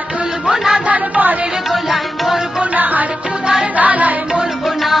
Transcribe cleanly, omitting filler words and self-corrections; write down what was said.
তুলবো না ধান পরের গোলায়, মরবো না আর ক্ষুধার জ্বালায়, মরবো না।